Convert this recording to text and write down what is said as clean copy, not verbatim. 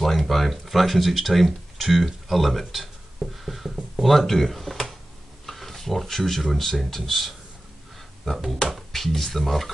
By fractions each time to a limit. Will that do? Or choose your own sentence. That will appease the marker.